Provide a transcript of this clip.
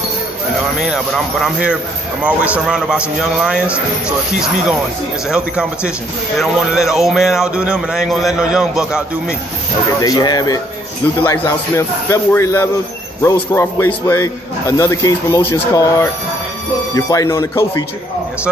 You know what I mean? But I'm here. I'm always surrounded by some young lions, so it keeps me going. It's a healthy competition. They don't want to let an old man outdo them, and I ain't gonna let no young buck outdo me. Okay, there you have it. Luther Lights Out Smith, February 11th, Rosecroft Raceway, another Kings Promotions card. You're fighting on the co-feature. Yes, sir.